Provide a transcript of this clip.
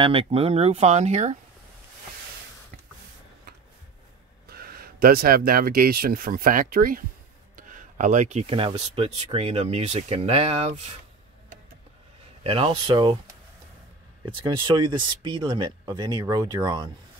Panoramic moonroof on here. Does have navigation from factory. I like you can have a split screen of music and nav. And also, it's going to show you the speed limit of any road you're on.